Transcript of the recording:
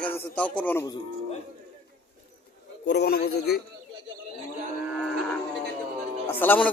যাচ্ছে, তাও কোরবান উপযোগী, কোরবান উপযোগী। আসসালামু।